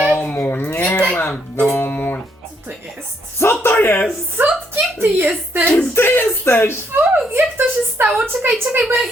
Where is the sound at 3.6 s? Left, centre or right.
Left.